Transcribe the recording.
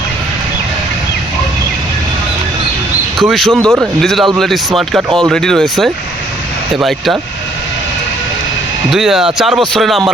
খুবই সুন্দর digital plate, smart card already রয়েছে এই বাইকটা। 4 বছরের নাম্বার।